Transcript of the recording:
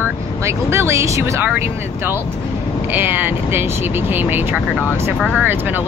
Like Lily, she was already an adult, and then she became a trucker dog. So for her, it's been a